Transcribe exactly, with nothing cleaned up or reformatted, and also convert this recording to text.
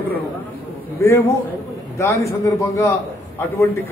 మేము దాని సందర్భంగా అటువంటి.